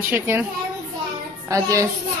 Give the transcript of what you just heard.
Chicken. I just